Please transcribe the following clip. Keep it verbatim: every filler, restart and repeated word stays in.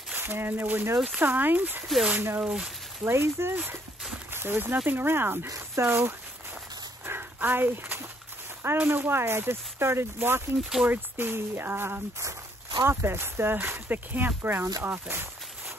And there were no signs, there were no blazes, there was nothing around. So I, I don't know why, I just started walking towards the um, office, the, the campground office.